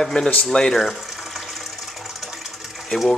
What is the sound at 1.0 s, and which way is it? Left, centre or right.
Water, centre.